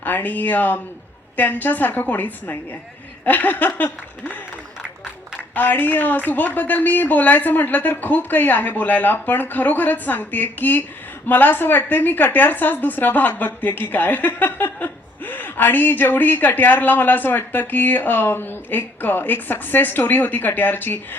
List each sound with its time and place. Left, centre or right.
0.0 s a woman's voice: left
5.5 s a woman's voice: left